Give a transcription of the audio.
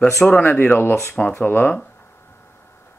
Və sonra nə deyir Allah Subhanahu taala?